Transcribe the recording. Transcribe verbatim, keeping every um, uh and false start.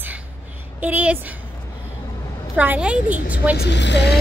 It is Friday the twenty-third.